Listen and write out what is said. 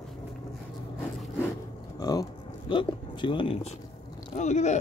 Oh, look, 2 onions. Oh, look at that.